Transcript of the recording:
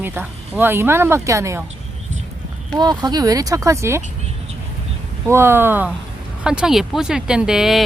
와, 2만원 밖에 안 해요. 와, 가격이 왜 이리 착하지? 와, 한창 예뻐질 텐데.